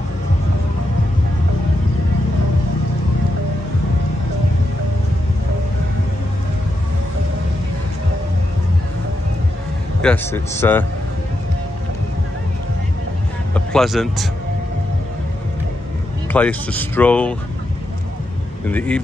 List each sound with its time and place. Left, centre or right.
10.0 s a man's voice: centre
13.7 s speech: centre
16.3 s speech: centre
18.7 s speech: centre